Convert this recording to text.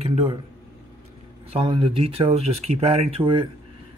Can do it. It's all in the details. Just keep adding to it.